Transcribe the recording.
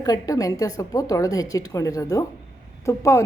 ಕಟ್ಟು ಮೆಂತ್ಯ ಸೊಪ್ಪು ತೊಳೆದು ಹೆಚ್ಚಿಟ್ಕೊಂಡಿರೋದು, ತುಪ್ಪ.